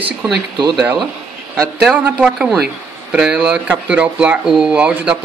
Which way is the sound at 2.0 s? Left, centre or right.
Centre.